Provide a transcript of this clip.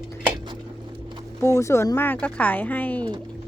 ปูส่วนมากก็ขายให้